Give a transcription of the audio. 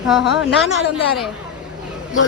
હા, ના ના, તમ તારે.